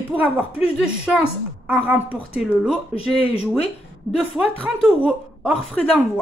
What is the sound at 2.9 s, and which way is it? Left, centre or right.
Speech, left.